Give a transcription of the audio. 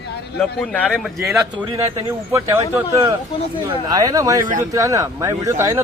लपून नारे, मग जेला चोरी नाही त्यांनी उभं ठेवायचं होतं. आहे ना माझ्या व्हिडिओ आहे ना, माझ्या व्हिडिओत आहे ना.